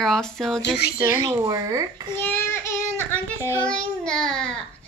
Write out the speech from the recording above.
We're all still just doing work. Yeah, and I'm just pulling the.